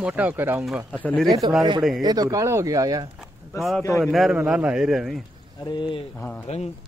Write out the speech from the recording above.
मोटा होकर आऊंगा। अच्छा, लिरिक्स बनाने पड़ेंगे। ये तो काला हो गया यार। काला तो नहर में नहाना एरिया नहीं। अरे हाँ। रंग।